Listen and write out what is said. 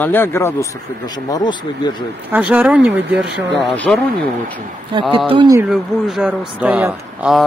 0 градусов и даже мороз выдерживает. А жару не выдерживает. Да, а жару не очень. А петунии любую жару стоят. Да. А